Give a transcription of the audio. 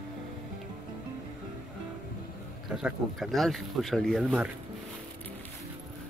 Casa con canal, con salida al mar.